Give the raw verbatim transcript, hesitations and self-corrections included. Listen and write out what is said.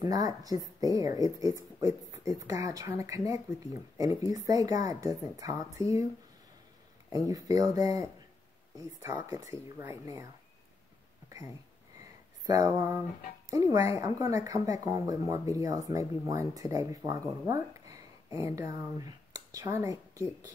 Not just there. It's, it's, it's, it's God trying to connect with you. And if you say God doesn't talk to you and you feel that, he's talking to you right now. Okay. So, um, anyway, I'm gonna come back on with more videos, maybe one today before I go to work, and, um, trying to get